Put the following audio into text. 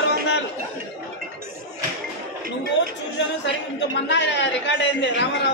600. నువ్వు చూసాను సరిగ్గా, ఇంకా మొన్న రికార్డ్ అయింది రామారావు.